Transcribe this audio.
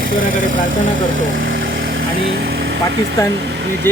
ईश्वराकडे प्रार्थना करतो आणि पाकिस्तानने जे.